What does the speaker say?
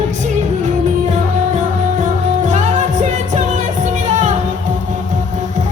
지금이야. 다 같이 외쳐보겠습니다.